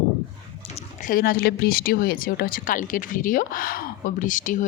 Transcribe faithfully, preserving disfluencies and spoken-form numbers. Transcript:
সেদিন আসলে বৃষ্টি হয়েছে, ওটা হচ্ছে কালকের ভিডিও। ও বৃষ্টি হয়ে।